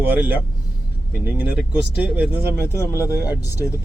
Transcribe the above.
പോകാറില്ല. പിന്നെ ഇങ്ങനെ റിക്വസ്റ്റ് വരുന്ന സമയത്ത് നമ്മളത് അഡ്ജസ്റ്റ് ചെയ്ത്.